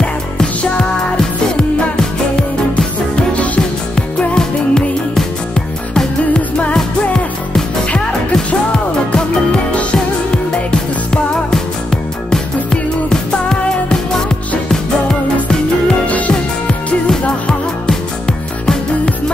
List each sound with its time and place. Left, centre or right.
0.0 s music: left
2.7 s music: left
4.4 s music: centre
7.9 s music: left
16.1 s music: left